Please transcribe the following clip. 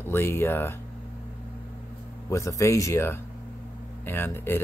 With aphasia, and it